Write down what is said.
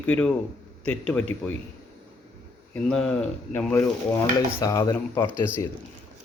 എനിക്കൊരു തെറ്റ് പറ്റിപ്പോയി. ഇന്ന് നമ്മളൊരു ഓൺലൈൻ സാധനം പർച്ചേസ് ചെയ്തു.